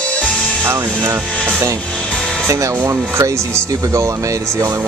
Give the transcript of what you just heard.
I don't even know. I think that one crazy, stupid goal I made is the only one.